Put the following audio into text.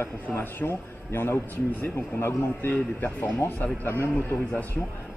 La consommation et on a optimisé, donc on a augmenté les performances avec la même motorisation.